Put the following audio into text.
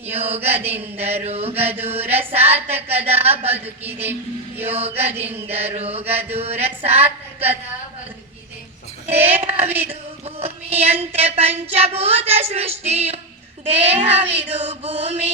ಯೋಗದಿಂದ ರೋಗ ದೂರ ಸಾರ್ಥಕದ ಬದುಕಿದೆ. ಯೋಗದಿಂದ ರೋಗ ದೂರ ಸಾರ್ಥಕದ ಬದುಕಿದೆ. ದೇಹವಿದು ಭೂಮಿಯಂತೆ ಪಂಚಭೂತ ಸೃಷ್ಟಿಯು. ದೇಹವಿದು ಭೂಮಿ.